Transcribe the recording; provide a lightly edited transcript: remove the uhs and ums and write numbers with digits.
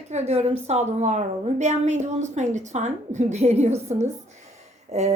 Teşekkür ediyorum. Sağ olun, var olun. Beğenmeyi de unutmayın lütfen. Beğeniyorsunuz.